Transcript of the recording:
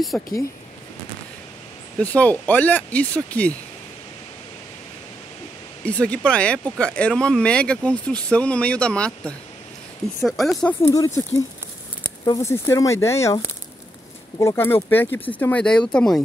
Isso aqui. Pessoal, olha isso aqui. Isso aqui pra época era uma mega construção no meio da mata. Isso, olha só a fundura disso aqui. Pra vocês terem uma ideia, ó. Vou colocar meu pé aqui pra vocês terem uma ideia do tamanho.